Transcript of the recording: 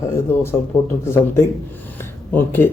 ஏதோ சப்போர்ட் இருக்குது something. Okay.